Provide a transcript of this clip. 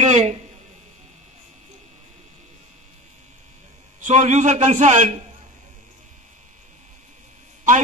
So views are concerned, I